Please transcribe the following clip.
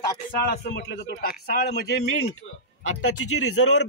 टाकसाळ असं म्हटलं जातं. टाकसाळ म्हणजे मिंट. आत्ताची जी रिझर्व्ह.